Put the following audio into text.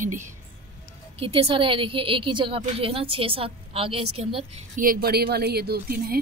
भिंडी कितने सारे हैं देखिए, एक ही जगह पे जो है ना 6-7 आ गए इसके अंदर। ये एक बड़े वाले, ये 2-3 हैं।